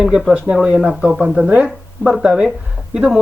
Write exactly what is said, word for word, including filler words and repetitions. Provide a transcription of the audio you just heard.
ನಿಮಗೆ ಪ್ರಶ್ನೆಗಳು ಏನಾಗ್ತಾವಪ್ಪ ಅಂತಂದರೆ ಬರ್ತವೆ. ಇದು.